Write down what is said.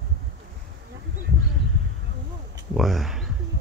واه.